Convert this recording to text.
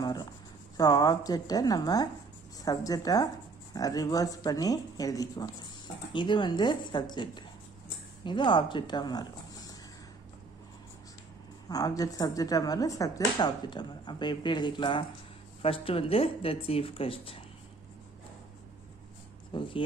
மாறும். ஸோ ஆப்ஜெக்டை நம்ம சப்ஜெக்டாக ரிவர்ஸ் பண்ணி எழுதிக்குவோம். இது வந்து சப்ஜெக்ட், இது ஆப்ஜெக்டாக மாறும். ஆப்ஜெக்ட் சப்ஜெக்டாக மாறும், சப்ஜெக்ட் ஆப்ஜெக்டாக மாறும். அப்போ எப்படி எழுதிக்கலாம்? ஃபஸ்ட்டு வந்து the chief guest. So.